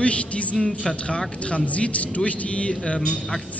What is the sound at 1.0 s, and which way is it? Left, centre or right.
A man's voice, left.